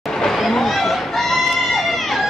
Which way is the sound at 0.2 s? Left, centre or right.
Centre.